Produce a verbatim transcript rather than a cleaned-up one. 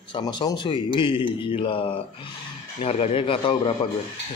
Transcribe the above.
Sama Songsui. Wih, gila. Ini harganya nggak tahu berapa gue.